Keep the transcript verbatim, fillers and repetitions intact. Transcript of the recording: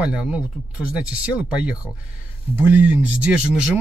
Ну, тут, вы знаете, сел и поехал. Блин, здесь же нажимаешь.